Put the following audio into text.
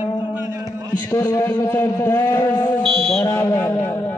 Score भएको छ 10 बराबर।